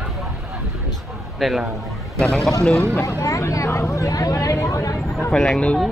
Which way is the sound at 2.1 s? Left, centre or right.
Centre.